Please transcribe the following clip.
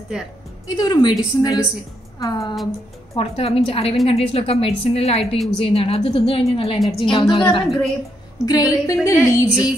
ഇതൊരു മെഡിസിനൽ, പുറത്ത്, I mean Arabian കൺട്രീസിലൊക്കെ medicinal ആയിട്ട് യൂസ് ചെയ്യുന്നതാണ്. അത് തിന്നു കഴിഞ്ഞാൽ നല്ല എനർജി ഉണ്ടാവുന്ന. ഗ്രേപ്പിന്റെ ലീവ്സ്.